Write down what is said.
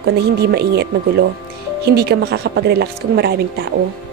Ko na hindi maingay at magulo. Hindi ka makakapag-relax kung maraming tao.